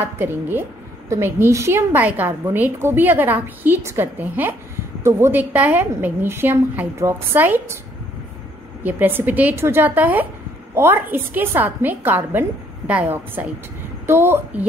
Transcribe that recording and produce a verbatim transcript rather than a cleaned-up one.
बात करेंगे तो मैग्नीशियम बाइकार्बोनेट को भी अगर आप हीट करते हैं तो वो देखता है मैग्नीशियम हाइड्रोक्साइड, ये प्रेसिपिटेट हो जाता है और इसके साथ में कार्बन डाइऑक्साइड। तो।